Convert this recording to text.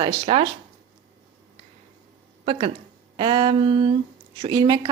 Arkadaşlar. Bakın şu ilmek.